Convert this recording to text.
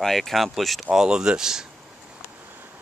I accomplished all of this.